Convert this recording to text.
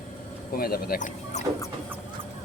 কমে যাবে। দেখেন।